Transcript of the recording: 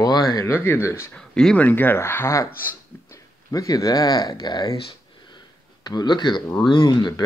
Boy, look at this. Even got a hot... Look at that, guys. But look at the room, the